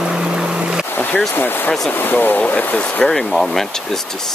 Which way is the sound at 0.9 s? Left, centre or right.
Left.